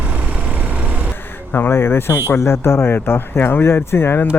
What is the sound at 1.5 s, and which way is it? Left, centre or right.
Speech, left.